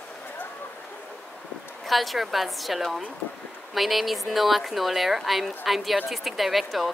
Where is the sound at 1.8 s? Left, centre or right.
Centre.